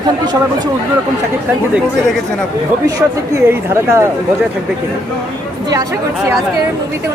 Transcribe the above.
খানকে সবাই বলছে অন্যরকম শাকিব খানকে দেখছে। দেখেছেন আপনি? ভবিষ্যতে কি এই ধারাটা বজায় থাকবে কিনা? জি, আশা করছি আজকের মুভিতে।